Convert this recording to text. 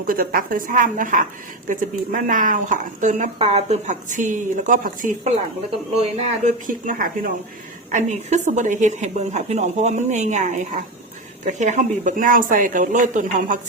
ก็จะตักใส่ชามนะคะ ก็จะบีบมะนาวค่ะ เติมน้ำปลาเติมผักชี แล้วก็ผักชีฝรั่งแล้วก็โรยหน้าด้วยพริกนะคะ พี่น้อง อันนี้คือสบได้เฮ็ดให้เบิ่งค่ะ พี่น้องเพราะว่ามันง่ายๆค่ะ ก็แค่เฮาบีบบักนาวใส่กับโรยต้นหอมผัก